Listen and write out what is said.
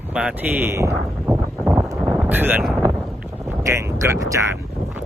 มาที่ เขื่อน แก่งกระจาน